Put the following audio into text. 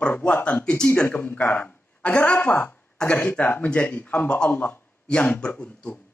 perbuatan keji dan kemungkaran. Agar apa? Agar kita menjadi hamba Allah yang beruntung.